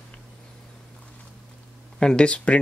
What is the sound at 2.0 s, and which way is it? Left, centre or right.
Speech, centre.